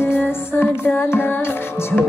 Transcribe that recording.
ऐसा डाला।